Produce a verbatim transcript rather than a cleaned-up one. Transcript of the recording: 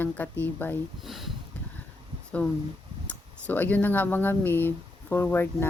Katibay. So, so ayun na nga mga mi, forward na.